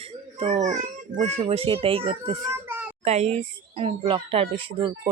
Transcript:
তো বসে বসে এটাই করতেছি। গাইস, আমি ব্লগটা আর বেশি দূর।